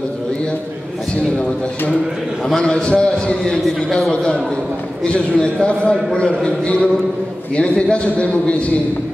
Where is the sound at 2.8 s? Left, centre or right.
Centre.